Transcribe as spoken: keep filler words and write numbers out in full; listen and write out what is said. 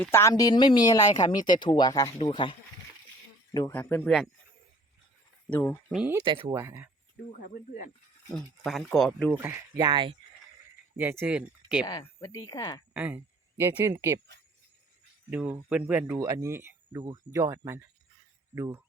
อยู่ตามดินไม่มีอะไรค่ะ มีแต่ถั่วค่ะ ดูค่ะ ดูค่ะ เพื่อนๆ ดูมีแต่ถั่วค่ะ ดูค่ะเพื่อน อืมหวานกรอบดูค่ะ ยาย ยายชื่น เก็บ ค่ะสวัสดีค่ะ อ่ายายชื่นเก็บ ดูเพื่อนๆดูอันนี้ ดูยอดมัน ดู